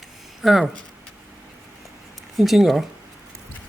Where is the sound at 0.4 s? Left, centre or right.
Centre.